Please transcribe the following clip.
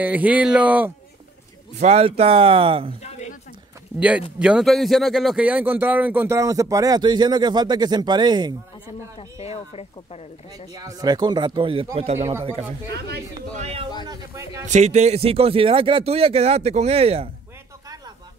Gilo, falta... Yo no estoy diciendo que los que ya encontraron, encontraron esa pareja. Estoy diciendo que falta que se emparejen. Hacemos café o fresco para el receso. Fresco un rato y después tal vez más de café. Si consideras que era tuya, quédate con ella.